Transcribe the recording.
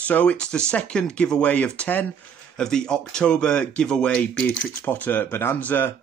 So it's the second giveaway of 10 of the October giveaway Beatrix Potter Bonanza.